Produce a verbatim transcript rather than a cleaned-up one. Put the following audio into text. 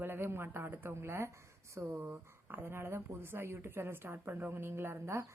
புகழவே மாட்டான் அடுத்தவங்கள. ஸோ அதனால தான் புதுசாக YouTube channel start பண்ணுறவங்க நீங்களாக இருந்தால்.